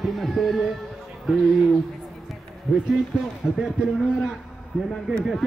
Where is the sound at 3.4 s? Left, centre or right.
Left.